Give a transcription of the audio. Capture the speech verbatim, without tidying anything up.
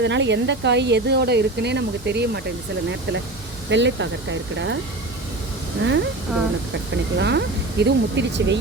அதனால எந்த காய் எதோட இருக்குன்னே நமக்கு தெரிய மாட்டேங்குது சில நேரத்தில். வெள்ளை பாகற்காய் இருக்குடா. ஆ, இது உனக்கு கட் பண்ணிக்கலாம். இதுவும் முத்திடுச்சு. வெயில்.